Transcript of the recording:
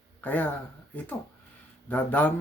Kaya ito, dadami.